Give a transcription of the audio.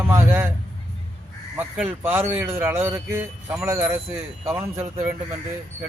மக்கள் பார்வையிடுகிற அளவிற்கு தமிழக அரசு கவனம் செலுத்த வேண்டும் என்று.